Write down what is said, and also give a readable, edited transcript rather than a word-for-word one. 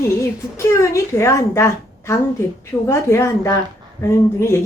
국회의원이 돼야 한다, 당 대표가 돼야 한다 라는 등의 얘기.